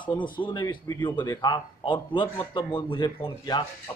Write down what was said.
सोनू सूद ने भी इस वीडियो को देखा और तुरंत मतलब मुझे फ़ोन किया।